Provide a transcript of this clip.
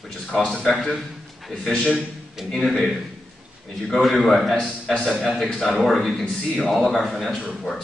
Which is cost-effective, efficient, and innovative. And if you go to sfethics.org, you can see all of our financial reports.